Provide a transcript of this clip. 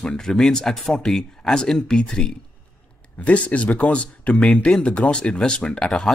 Remains at 40 as in P3. This is because to maintain the gross investment at a high